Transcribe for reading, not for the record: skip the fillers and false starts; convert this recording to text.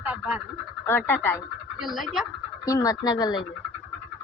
ટકાય. હિંમતનગર લઈ જાય.